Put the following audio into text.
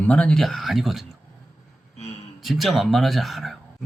만만한 일이 아니거든요. 진짜 만만하지 않아요.